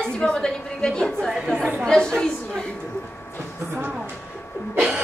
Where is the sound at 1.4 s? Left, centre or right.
Centre.